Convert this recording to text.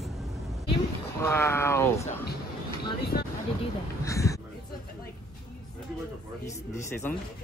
Wow. How did you do that? Did you say something?